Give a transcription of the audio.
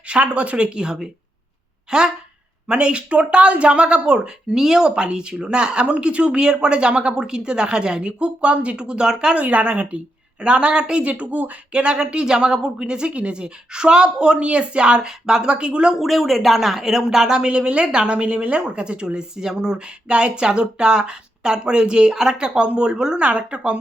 60 বছরে কী হবে? হ্যাঁ, মানে এই টোটাল জামা কাপড় নিয়েও পালিয়েছিল। না, এমন কিছু বিয়ের পরে জামা কাপড় কিনতে দেখা যায়নি, খুব কম, যেটুকু দরকার ওই রানাঘাটেই যেটুকু কেনাকাটি জামা কাপড় কিনেছে কিনেছে, সব ও নিয়ে এসছে। আর বাদবাকিগুলো উড়ে উড়ে ডানা, এরকম ডানা মেলে মেলে, ডানা মেলে মেলে ওর কাছে চলে এসছে। যেমন ওর গায়ের চাদরটা, তারপরে ওই যে আর একটা কম্বল বললো না, আর একটা কম্বল।